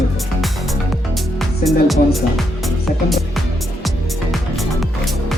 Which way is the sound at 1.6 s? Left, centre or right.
Centre.